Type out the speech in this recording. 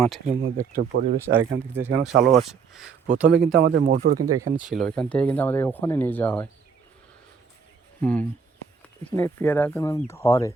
মাঠের মধ্যে একটা পরিবেশ। আর এখান থেকে সেখানে সালো আছে। প্রথমে কিন্তু আমাদের মোটর কিন্তু এখানে ছিল, এখান থেকে কিন্তু আমাদের ওখানে নিয়ে যাওয়া হয়। এখানে পেয়ারা কেমন ধরে।